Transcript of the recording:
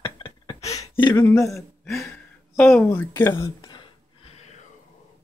Even that. Oh my god.